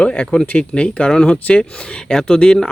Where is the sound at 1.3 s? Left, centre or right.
Left.